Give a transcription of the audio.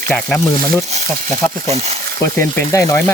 จากน้ำมือมนุษย์นะครับทุกคนเปอร์เซ็นต์เป็นได้น้อยมาก